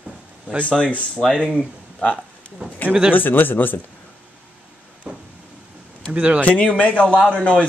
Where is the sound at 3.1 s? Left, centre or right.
Left.